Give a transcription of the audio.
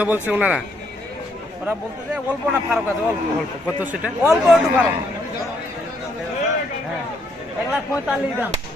বলছে ওনারা? ওরা বলতে যে অল্প না ফারক আছে, অল্প। অল্প। কত সেটা? অল্প একটু ফারক। হ্যাঁ, 1,45,000 দাম।